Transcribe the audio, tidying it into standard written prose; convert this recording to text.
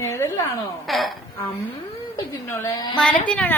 നിഴലാണോ? അമ്പ ചിന്നോളെ. മരത്തിനോട്.